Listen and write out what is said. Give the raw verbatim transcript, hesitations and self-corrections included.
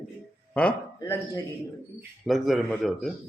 हां. लक्झरी. लक्झरीमध्ये होते.